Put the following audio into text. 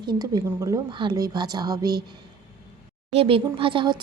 কিন্তু বেগুনগুলো ভালোই ভাজা হবে। বেগুন ভাজা হচ্ছে।